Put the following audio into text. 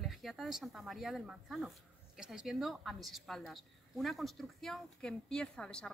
Colegiata de Santa María del Manzano, que estáis viendo a mis espaldas. Una construcción que empieza a desarrollar.